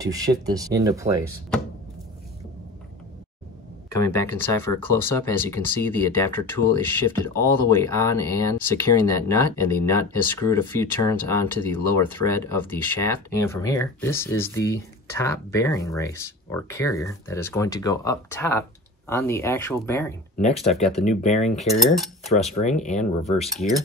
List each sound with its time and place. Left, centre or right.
0.0 s speech: centre
3.9 s speech: centre
20.7 s cutlery: centre
21.0 s speech: left
21.5 s cutlery: centre
22.6 s speech: left
23.4 s cutlery: centre